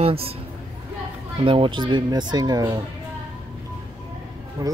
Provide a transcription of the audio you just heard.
And then we'll just be missing a, what is